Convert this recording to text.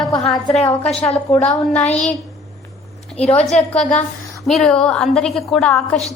హాజరయ్యే అవకాశాలు కూడా ఉన్నాయి. ఈరోజు ఎక్కువగా మీరు అందరికీ కూడా.